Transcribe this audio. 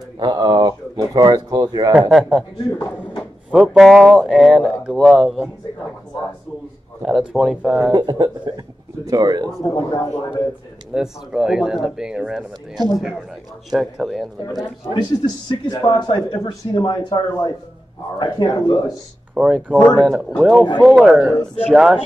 Uh-oh. Notorious, close your eyes. Football and glove. Out of 25. Notorious. Oh my God. This is probably going to end up being a random at the end, too. We're not going to check till the end of the break. This is the sickest box I've ever seen in my entire life. I can't believe this. Corey Coleman, Will Fuller, Josh.